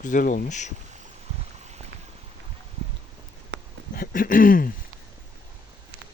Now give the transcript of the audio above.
Güzel olmuş.